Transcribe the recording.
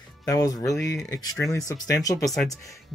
that was really extremely substantial besides